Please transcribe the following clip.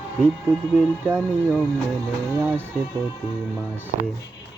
বিদ্যুৎ বিলটা নিয়ম মেনে আসে প্রতি মাসে।